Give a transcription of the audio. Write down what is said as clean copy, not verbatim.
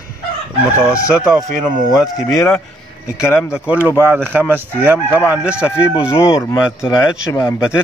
متوسطة وفي نموات كبيرة. الكلام ده كله بعد 5 أيام. طبعا لسه في بذور ما طلعتش ما انبتتش.